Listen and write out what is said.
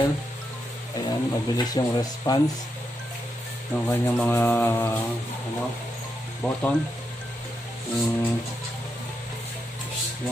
Ayan, mabilis yung response ng kanyang mga button. Yung